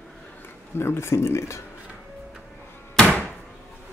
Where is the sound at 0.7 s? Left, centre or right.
Left.